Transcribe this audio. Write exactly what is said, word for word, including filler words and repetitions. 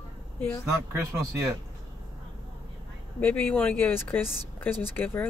Yeah. It's not Christmas yet. Maybe you want to give his Chris Christmas gift early.